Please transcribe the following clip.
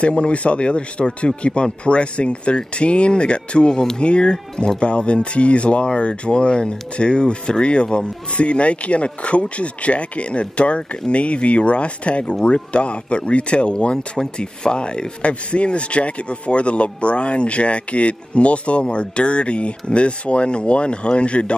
Same one we saw the other store too. Keep on pressing 13. They got two of them here. More Balvin tees, large. 1, 2, 3 of them. See Nike on a coach's jacket in a dark navy. Ross tag ripped off, but retail $125. I've seen this jacket before, the LeBron jacket. Most of them are dirty. This one, $100.